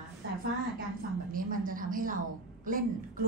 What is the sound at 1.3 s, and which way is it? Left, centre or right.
A woman's voice, right.